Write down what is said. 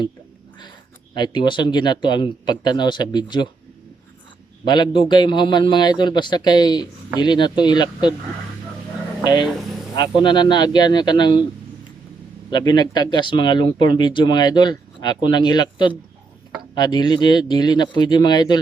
Ay tiwason ginato ang pagtanaw sa video. Balag dugay mahuman, mga idol, basta kay dili na to ilaktod. Kay ako na naagyan nga kanang labi nagtagas mga long form video, mga idol. Ako nang ilaktod. Ah, dili na pwede, mga idol.